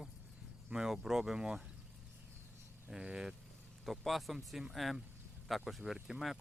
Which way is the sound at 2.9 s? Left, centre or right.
Centre.